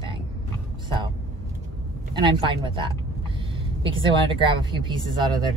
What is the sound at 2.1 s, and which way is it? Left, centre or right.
Speech, centre.